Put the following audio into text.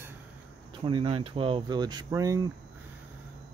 2912 Village Spring.